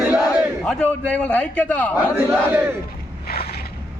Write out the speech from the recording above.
Auto డ్రైవర్ల ఐక్యత.